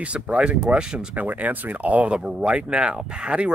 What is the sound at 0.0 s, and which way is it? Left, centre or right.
Speech, right.